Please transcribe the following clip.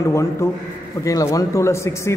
12, ஓகேங்களா? 12ல் 6.